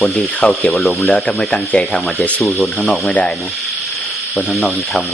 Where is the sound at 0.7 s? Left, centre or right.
Centre.